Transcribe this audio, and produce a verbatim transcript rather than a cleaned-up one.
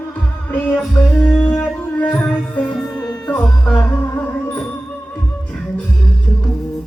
เปรียบเหมือนลายเส้นตกไป ฉันจูบ